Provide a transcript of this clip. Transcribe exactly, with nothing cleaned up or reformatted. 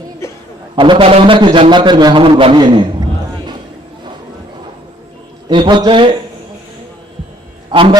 আল্লাহ তাআলা ওনাকে জান্নাতের মেহমান বানিয়ে নিন। এ পর্যায়ে আমরা।